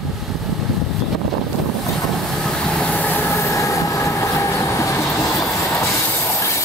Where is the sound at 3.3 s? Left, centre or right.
Left.